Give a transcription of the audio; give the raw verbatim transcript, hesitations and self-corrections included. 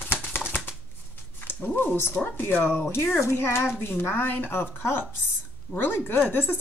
Ooh, Scorpio. Here we have the Nine of Cups. Really good. This is